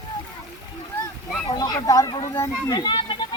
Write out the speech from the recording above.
लवकर लवकर दार पडू दे आणखी.